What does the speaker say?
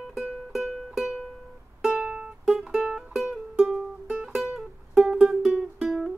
(no speech)